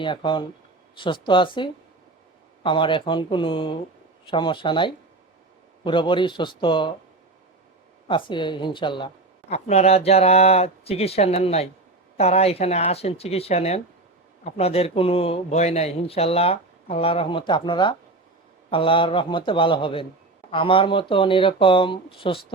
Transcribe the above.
এখন সুস্থ আছি, আমার এখন কোনো সমস্যা নাই, পুরোপুরি সুস্থ আছি ইনশাল্লাহ। আপনারা যারা চিকিৎসা নেন নাই তারা এখানে আসেন, চিকিৎসা নেন, আপনাদের কোনো ভয় নাই ইনশাল্লাহ। আল্লাহর রহমতে আপনারা আল্লাহর রহমতে ভালো হবেন। আমার মতন এরকম সুস্থ।